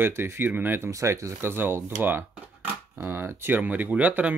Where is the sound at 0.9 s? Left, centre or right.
Right.